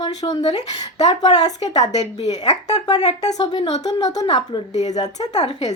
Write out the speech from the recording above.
সুন্দরী। তারপর আজকে তাদের বিয়ে, একটার পর একটা ছবি নতুন নতুন আপলোড দিয়ে যাচ্ছে তার।